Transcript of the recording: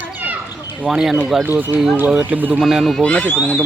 વાણિયાનું ગાડું હતું એવું એટલું બધું મને અનુભવ નથી, પણ હું.